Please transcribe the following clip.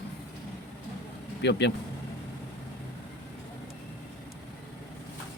Piang piang.